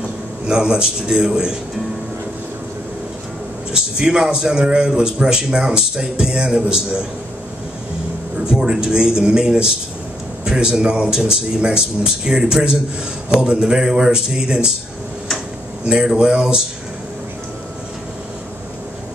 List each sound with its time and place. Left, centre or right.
0.5 s a man's voice: right
3.7 s a man's voice: centre
8.5 s a man's voice: centre
16.2 s a man's voice: right